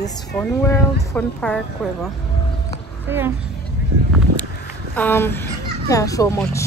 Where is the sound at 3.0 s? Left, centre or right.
Centre.